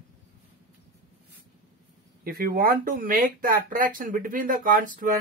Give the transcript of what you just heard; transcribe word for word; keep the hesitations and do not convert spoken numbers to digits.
If you want to make the attraction between the constituents.